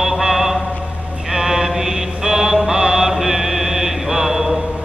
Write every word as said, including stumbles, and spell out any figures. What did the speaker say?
Dziewico Maryjo.